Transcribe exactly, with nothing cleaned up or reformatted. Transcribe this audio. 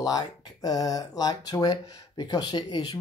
Like, uh, like to it, because it is.